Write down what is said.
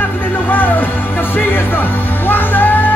Nothing in the world, 'cause she is the wonder.